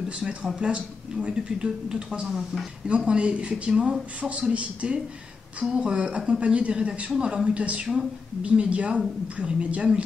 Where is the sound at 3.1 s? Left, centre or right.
Right.